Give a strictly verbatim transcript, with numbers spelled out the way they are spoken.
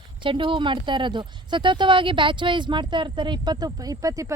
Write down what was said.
ಚೆಂಡು ಹೂವು ಮಾಡ್ತಾ ಇರೋದು. ಸತತವಾಗಿ ಬ್ಯಾಚ್ ವೈಸ್ ಮಾಡ್ತಾ ಇರ್ತಾರೆ. ಇಪ್ಪತ್ತು ಇಪ್ಪತ್ತು.